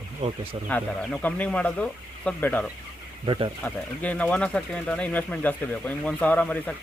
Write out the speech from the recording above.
Okay sir. ಆ ಥರ ನೀವು ಕಂಪ್ನಿಗೆ ಮಾಡೋದು ಸ್ವಲ್ಪ ಬೆಟರು. ಬೆಟರ್. ಅದೇ ಈಗ ನಾವು ಓನಾಗಿ ಸಾಕ್ತೀವಿ ಅಂತಂದರೆ ಇನ್ವೆಸ್ಟ್ಮೆಂಟ್ ಜಾಸ್ತಿ ಬೇಕು. ನಿಮ್ಗೆ 1000 ಮರಿ.